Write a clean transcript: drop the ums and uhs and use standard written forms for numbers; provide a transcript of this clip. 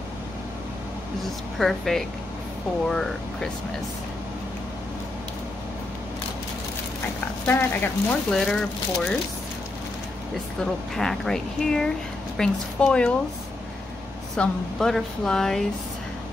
This is perfect for Christmas. I got that. I got more glitter, of course. This little pack right here brings foils, some butterflies.